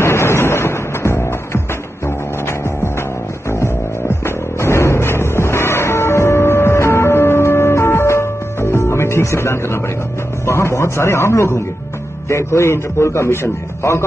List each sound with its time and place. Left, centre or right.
0.0 s music: left
10.4 s a man's voice: left